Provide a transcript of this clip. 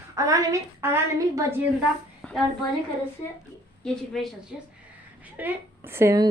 Anneannemin bacağından, yani bacak arası geçirmeye çalışacağız. Şöyle. Senin.